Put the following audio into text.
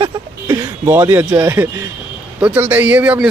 बहुत ही अच्छा है। तो चलते हैं, ये भी अपनी।